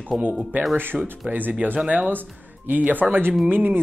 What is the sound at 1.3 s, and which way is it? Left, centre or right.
Speech, right.